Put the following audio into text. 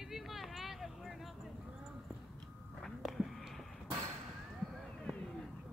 Give you my hat and wear nothing.